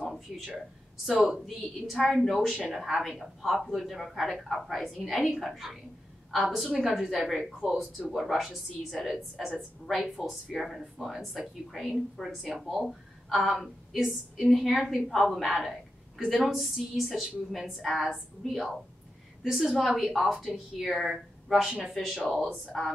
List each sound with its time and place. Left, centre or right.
1.4 s a woman's voice: centre
20.3 s a woman's voice: centre
20.8 s a woman's voice: centre